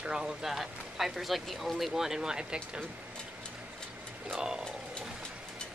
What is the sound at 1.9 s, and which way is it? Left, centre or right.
Speech, centre.